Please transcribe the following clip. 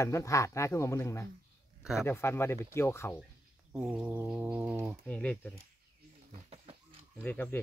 มันพลาดนะ คือว่ามื้อหนึ่งนะ ครับ เขาจะฝันว่าได้ไปเกี่ยวข้าว โอ้ นี่เลขตัวนี้ เลขกับเลข